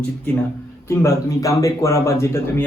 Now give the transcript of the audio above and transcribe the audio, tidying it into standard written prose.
উচিত কিনা, কিংবা তুমি কামব্যাক করা বা যেটা তুমি।